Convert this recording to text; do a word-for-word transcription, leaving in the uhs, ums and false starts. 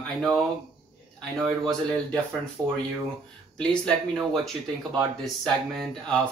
I know, I know it was a little different for you. Please let me know what you think about this segment. Uh,